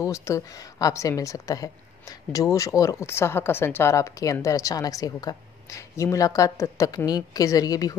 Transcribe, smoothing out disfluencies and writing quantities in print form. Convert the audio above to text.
दोस्त आपसे मिल सकता है। जोश और उत्साह का संचार आपके अंदर अचानक से होगा। ये मुलाकात तकनीक के ज़रिए भी हो।